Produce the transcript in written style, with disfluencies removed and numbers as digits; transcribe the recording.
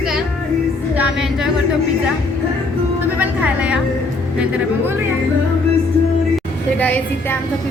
तर आम्ही एन्जॉय करतो पिझ्झा. तुम्ही पण खायला या, नंतर आपण बोलूया. तर गाईज, इथे आमचा.